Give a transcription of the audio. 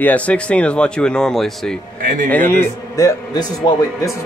Yeah, 16 is what you would normally see. And then you got this. This is what